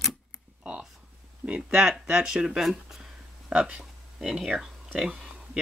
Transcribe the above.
off. I mean, that should have been up in here. See?